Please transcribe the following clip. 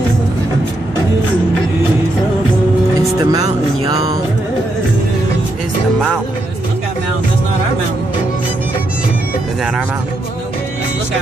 It's the mountain, y'all. It's the mountain. That's Lookout Mountain. That's not our mountain. Is that our mountain? Nope. That's Lookout.